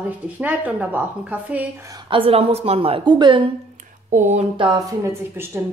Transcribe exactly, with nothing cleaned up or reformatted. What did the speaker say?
Richtig nett und da war auch ein Café. Also da muss man mal googeln und da findet sich bestimmt.